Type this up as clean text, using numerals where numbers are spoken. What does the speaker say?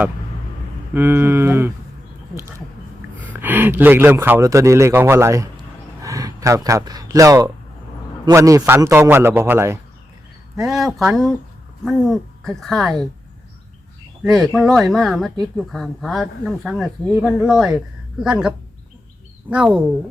บ เลขเริ่มเข้าแล้วตัวนี้เลขของพ่อไหล ครับครับแล้ว งวดนี้ฝันต่องวดแล้วบ่พ่อไหล แล้วฝันมันคล้ายๆเลขมันลอยมาติดอยู่ข้างผาน้ำสังกะสีมันลอยคือกันกับ เงา